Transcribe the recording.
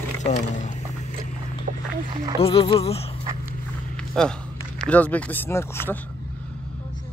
Tamam. Dur dur dur dur. Heh, biraz beklesinler kuşlar.